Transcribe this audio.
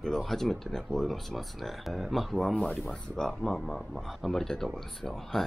けど、初めてね、こういうのしますね。まあ不安もありますが、まあまあまあ、頑張りたいと思うんですよ。はい。